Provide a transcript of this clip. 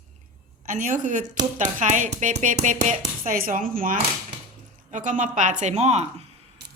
อันนี้ก็คือทุบตะไคร้เป๊ะเป๊ะเป๊ะเป๊ะใส่สองหัว แล้วก็มาปาดใส่หม้อ